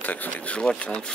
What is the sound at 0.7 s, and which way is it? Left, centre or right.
Speech, left.